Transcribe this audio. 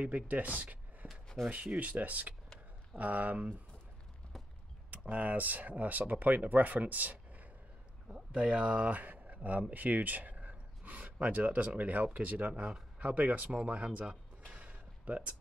Big disc. They're a huge disc. As a sort of a point of reference, they are huge. Mind you, that doesn't really help because you don't know how big or small my hands are. But